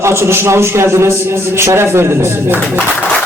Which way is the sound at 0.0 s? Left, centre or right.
Right.